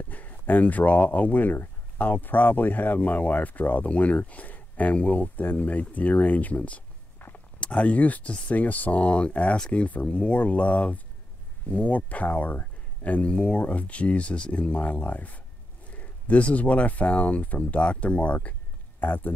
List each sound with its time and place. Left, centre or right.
0.1 s speech: left
13.3 s speech: left
18.9 s speech: left